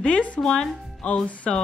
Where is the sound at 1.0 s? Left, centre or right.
Left.